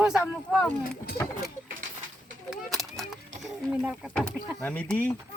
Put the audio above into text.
Sa mo ko mo. Minal ka ta. Mami D.